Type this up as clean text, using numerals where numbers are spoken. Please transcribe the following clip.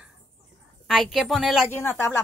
Hay que poner allí una tabla.